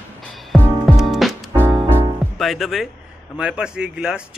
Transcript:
By the way, हमारे पास ये गिलास।